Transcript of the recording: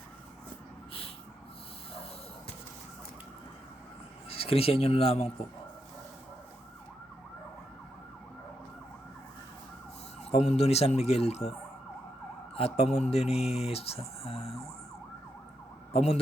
Screenshot nyo na lamang po. Pamundo ni San Miguel po. At pamundo ni.